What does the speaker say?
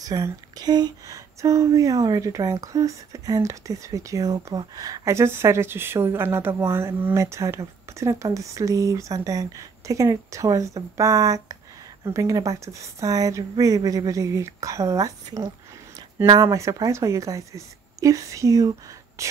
Okay, so we are already drawing close to the end of this video, but I just decided to show you another one, a method of putting it on the sleeves and then taking it towards the back and bringing it back to the side. Really, really, really, really classy. Now my surprise for you guys is if you